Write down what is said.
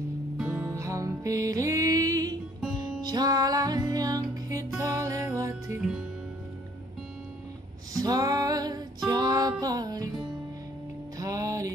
Ku hampiri jalan yang kita lewati setiap hari kita.